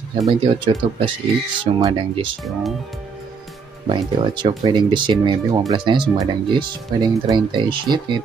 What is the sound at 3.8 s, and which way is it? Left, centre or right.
Speech, right.